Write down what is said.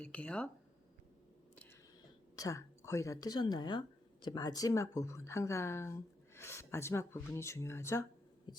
할게요. 자, 거의 다 뜨셨나요? 이제 마지막 부분, 항상 마지막 부분이 중요하죠?